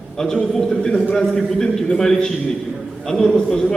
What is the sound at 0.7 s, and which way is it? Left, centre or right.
Speech, left.